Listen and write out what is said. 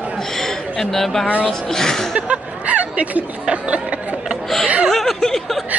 En bij haar was... Ik liep echt lekker.